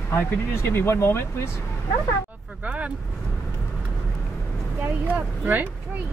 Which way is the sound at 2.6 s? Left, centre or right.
Centre.